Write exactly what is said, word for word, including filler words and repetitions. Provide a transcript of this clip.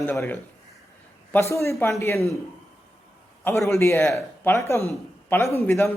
வந்தவர்கள். பசுபதி பாண்டியன் அவர்களுடைய பழக்கம், பழகும் விதம்.